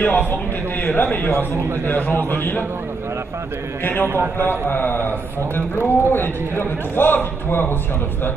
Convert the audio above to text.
A sans doute été la meilleure, a sans doute été agence de l'île. Gagnante en plat à Fontainebleau et titulaire de 3 victoires aussi en obstacle.